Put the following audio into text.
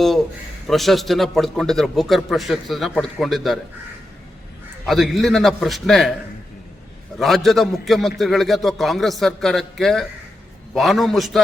ಪ್ರಶಸ್ತಿನ ಪಡೆದುಕೊಂಡಿದ್ದಾರೆ, ಬೂಕರ್ ಪ್ರಶಸ್ತಿನ ಪಡೆದುಕೊಂಡಿದ್ದಾರೆ. ಅದು ಇಲ್ಲಿ ನನ್ನ ಪ್ರಶ್ನೆ, ರಾಜ್ಯದ ಮುಖ್ಯಮಂತ್ರಿಗಳಿಗೆ ಅಥವಾ ಕಾಂಗ್ರೆಸ್ ಸರ್ಕಾರಕ್ಕೆ ಬಾನು ಮುಷ್ತಾಕ್.